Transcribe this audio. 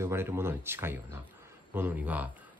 呼ばれるものに近いようなものには、